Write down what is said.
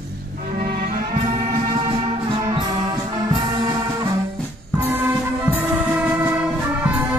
(no speech)